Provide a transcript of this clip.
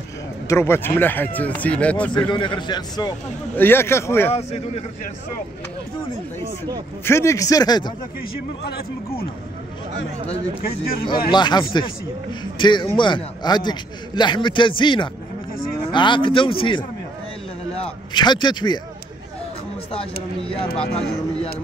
ضربات ملاحات زينات. زيدوني خرج على السوق. ياك أخويا. زيدوني خرج على السوق. فين يكسر هذا؟ هذا كيجي من قلعه مكونة. كيدير الله يحفظك. تي ما هذيك لحمتها زينة، عاقده وزينه. شحال تتبيع؟ 15 مليار 14 مليار.